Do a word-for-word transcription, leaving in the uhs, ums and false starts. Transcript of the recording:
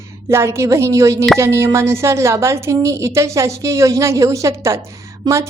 लाडकी बहीण योजनेच्या नियमानुसार लाभार्थींनी इतर शासकीय योजना घेऊ शकतात, मात्र.